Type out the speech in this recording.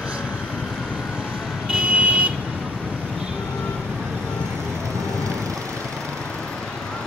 (no speech)